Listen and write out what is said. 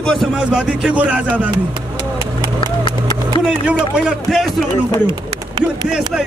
को समाजवादी, के को राजावादी? कुनै एउटा पहिला देश रहनु पर्यो। यो देशलाई।